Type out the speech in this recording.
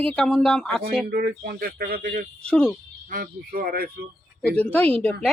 কেমন দাম আছে? এখন ইনডোর ওই 50 টাকা থেকে শুরু। হ্যাঁ, 200, 250 পর্যন্ত ইনডোর প্ল্যান্ট।